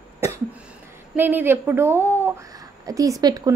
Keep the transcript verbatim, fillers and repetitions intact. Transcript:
నేను ఇది ఎప్పుడో తీసి పెట్టుకున్నాను.